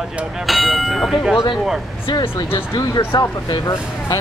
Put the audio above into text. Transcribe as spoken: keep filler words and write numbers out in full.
I would never do it. So okay, well then, for? Seriously, just do yourself a favor and